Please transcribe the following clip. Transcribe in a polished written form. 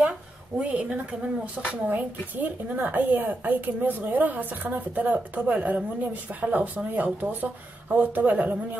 وان أنا كمان ما وسخش مواعين كتير، ان أنا اي كمية صغيرة هسخنها في طبق الالومنيا، مش في حله أو صينية أو طاسه، هو الطبق الالومنيا.